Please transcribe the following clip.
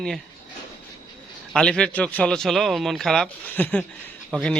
নিয়ে। আলিফের চোখ ছলো ছলো, ওর মন খারাপ, ওকে নিয়ে।